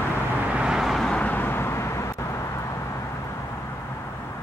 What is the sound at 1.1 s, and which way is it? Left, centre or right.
Vehicle, left.